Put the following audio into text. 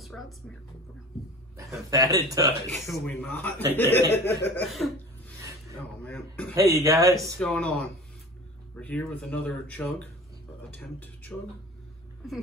Rod's Miracle-Gro. That it does. Can we not? Oh man. Hey, you guys. What's going on? We're here with another chug. Attempt chug.